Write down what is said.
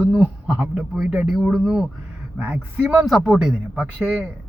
അവിടെ പോയിട്ട് അടി കൂടുന്നു, മാക്സിമം സപ്പോർട്ട് ചെയ്തിന്. പക്ഷേ